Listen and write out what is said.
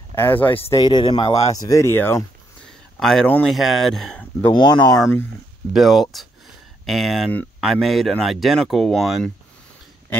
As I stated in my last video, I had only had the one arm built and I made an identical one.